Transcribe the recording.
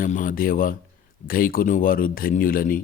మా దేవ, గైకొనువారు ధన్యులని.